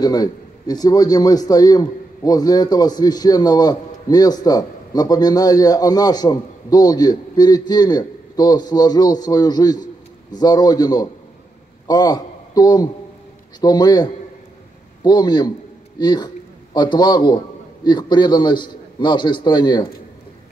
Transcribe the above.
И сегодня мы стоим возле этого священного места, напоминание о нашем долге перед теми, кто сложил свою жизнь за Родину, о том, что мы помним их отвагу, их преданность нашей стране.